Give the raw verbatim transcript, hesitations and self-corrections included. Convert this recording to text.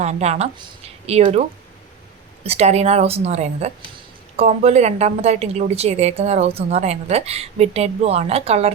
പ്ലാന്റാണ് ഈ ഒരു സ്റ്റാറീന റോസ് എന്ന് പറയുന്നത്. കോംബോയിൽ രണ്ടാമതായിട്ട് ഇൻക്ലൂഡ് ചെയ്തേക്കുന്ന റോസ് എന്ന് പറയുന്നത് mid night blue ആണ്. കളർ.